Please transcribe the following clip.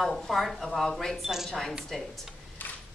A part of our great Sunshine State.